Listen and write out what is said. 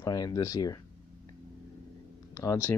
Probably this year. Odyssey.